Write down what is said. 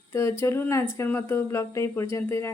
তো চলুন আজকের মতো ব্লগটা এই পর্যন্তই।